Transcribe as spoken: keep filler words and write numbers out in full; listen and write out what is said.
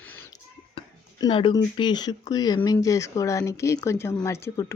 నడుము పీసుకు హెమ్మింగ్ చేసుకోవడానికి కొంచెం మర్చి కుట్టు.